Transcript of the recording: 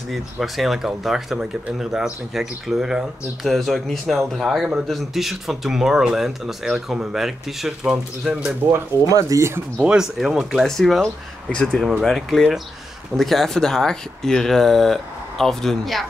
Die het waarschijnlijk al dachten, maar ik heb inderdaad een gekke kleur aan. Dit zou ik niet snel dragen, maar het is een t-shirt van Tomorrowland. En dat is eigenlijk gewoon mijn werk-t-shirt, want we zijn bij Bo haar oma. Die Bo is helemaal classy wel. Ik zit hier in mijn werkkleren. Want ik ga even de haag hier afdoen. Ja.